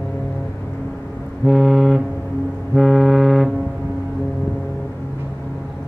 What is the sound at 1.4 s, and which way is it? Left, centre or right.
Vehicle, centre.